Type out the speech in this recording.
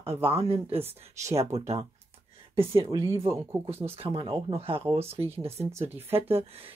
wahrnimmt, ist Sheabutter. Bisschen Olive und Kokosnuss kann man auch noch herausriechen. Das sind so die Fette.